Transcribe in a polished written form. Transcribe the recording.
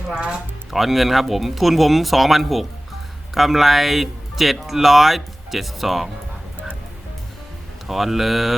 ถอนเงินครับผม ทุนผม2,600กำไร772ถอนเล